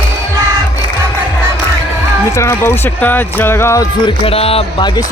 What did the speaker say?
मित्रांनो, बघू शकता, जळगाव, झुरखेडा, बागेश्वर.